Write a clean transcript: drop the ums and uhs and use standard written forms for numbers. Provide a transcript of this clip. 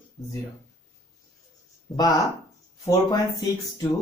0 বা 4.62।